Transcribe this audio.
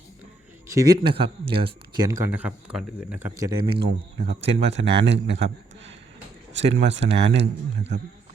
ชีวิตนะครับ เดี๋ยวเขียนก่อนนะครับ ก่อนอื่นนะครับ จะได้ไม่งงนะครับ เส้นวาสนาหนึ่งนะครับ เส้นวาสนาหนึ่งนะครับ